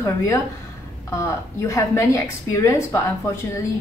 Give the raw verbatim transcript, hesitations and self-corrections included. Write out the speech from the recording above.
Career, uh, you have many experience, but unfortunately